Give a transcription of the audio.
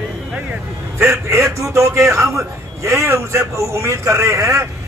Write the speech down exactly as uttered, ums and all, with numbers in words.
फिर एकजुट होके हम यही उनसे उम्मीद कर रहे हैं।